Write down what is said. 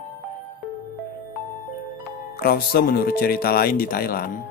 Krause menurut cerita lain di Thailand,